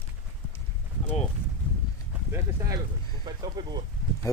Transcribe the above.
Tá bom. Desce essa água, a competição foi boa.